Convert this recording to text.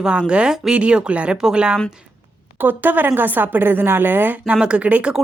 வாங்க வீடியோக்குள்ளார போகலாம். கொத்தவரங்காய் சாப்பிட்றதுனால நமக்கு கிடைக்கக்கூடிய